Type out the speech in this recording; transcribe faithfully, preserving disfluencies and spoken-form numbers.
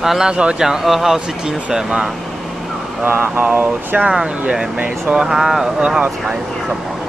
啊，那时候讲二号是金水嘛，对吧？好像也没说它二号产业是什么。